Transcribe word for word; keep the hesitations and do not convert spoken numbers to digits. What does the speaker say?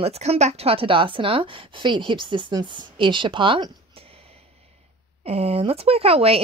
Let's come back to our Tadasana, feet hips distance-ish apart. And let's work our way